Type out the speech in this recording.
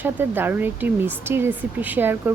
সাথে দারুণ একটি মিষ্টি রেসিপি শেয়ার করব।